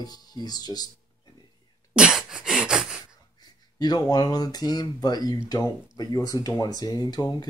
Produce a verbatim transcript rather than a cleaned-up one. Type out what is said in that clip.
He's just an idiot. You don't want him on the team, but you don't. But you also don't want to say anything to him.